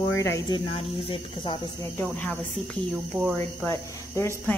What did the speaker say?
I did not use it because obviously I don't have a CPU board, but there's plenty.